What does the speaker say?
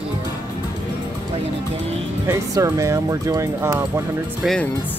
Playing a game. Hey, sir, ma'am, we're doing 100 spins.